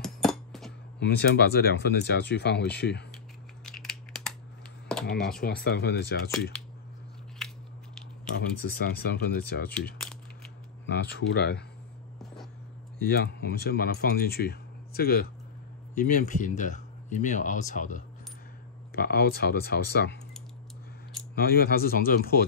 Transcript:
我们先把这2份的夹具放回去，然后拿出来3份的夹具，3/8 3份的夹具拿出来，一样，我们先把它放进去。这个一面平的，一面有凹槽的，把凹槽的朝上，然后因为它是从这边破。